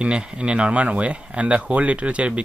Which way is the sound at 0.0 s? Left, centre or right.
Centre.